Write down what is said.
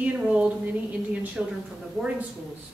He enrolled many Indian children from the boarding schools.